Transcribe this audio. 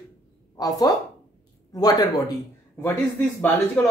of a water body. What is this biological